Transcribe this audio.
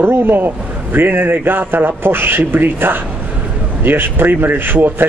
Bruno viene negata la possibilità di esprimere il suo